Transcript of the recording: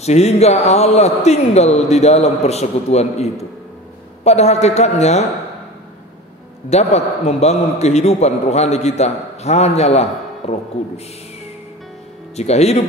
Sehingga Allah tinggal di dalam persekutuan itu. Pada hakikatnya, dapat membangun kehidupan rohani kita hanyalah Roh Kudus. Jika hidup